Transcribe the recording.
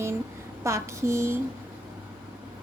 পাখি।